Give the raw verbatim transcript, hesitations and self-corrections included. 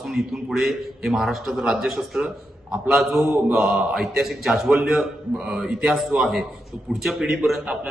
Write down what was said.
इथून पुढे हे महाराष्ट्राचं राज्यशस्त्र, आपला जो ऐतिहासिक जाज्वल्य इतिहास जो आहे तो पुढच्या पिढीपर्यंत आपल्याला.